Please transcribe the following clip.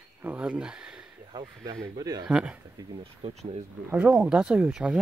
Ладно. Хьалха баьхнарг бари, точно из ду. Хьажа, дӀа ца йоьчу, хьажа.